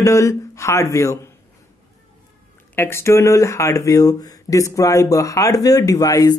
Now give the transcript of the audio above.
External hardware. External hardware describe a hardware device.